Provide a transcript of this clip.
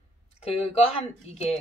그거 한 이게.